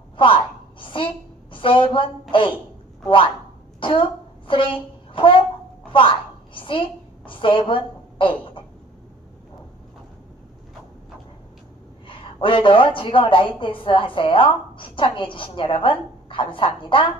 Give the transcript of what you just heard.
5, 6, 7, 8. 1, 2, 3, 4, 5, 6, 7, 8. 오늘도 즐거운 라인 댄스 하세요. 시청해주신 여러분 감사합니다.